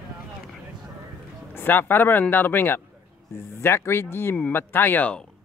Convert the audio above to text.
South Attleboro, and that'll bring up Zachary Di Matteo.